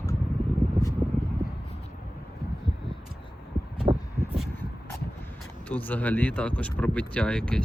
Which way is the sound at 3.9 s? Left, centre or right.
Right.